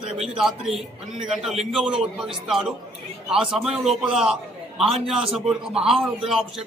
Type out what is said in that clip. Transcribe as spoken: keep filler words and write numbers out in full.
వెళ్ళి రాత్రి పన్నెండు గంటల లింగములో ఉద్భవిస్తాడు. ఆ సమయం లోపల మహాన్యాసపూర్వక మహారుద్రాభిషేకం.